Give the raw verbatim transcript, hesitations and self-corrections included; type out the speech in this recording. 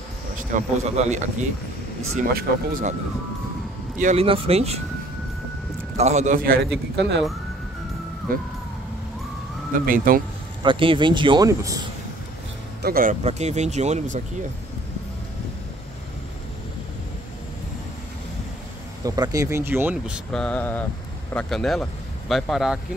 Acho que tem uma pousada ali, aqui em cima, acho que é uma pousada. E ali na frente tá a rodoviária de Canela, né? Também, então, para quem vem de ônibus. Então, galera, para quem vem de ônibus aqui, ó. Então, para quem vem de ônibus pra, pra Canela, vai parar aqui.